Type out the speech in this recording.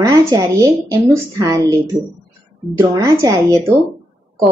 દ્રોણાચાર્યે એમનું સ્થાન લીધું. દ્રોણાચાર્ય તો.